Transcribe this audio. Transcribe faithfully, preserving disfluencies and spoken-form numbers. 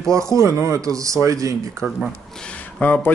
Неплохое, но это за свои деньги как бы. А по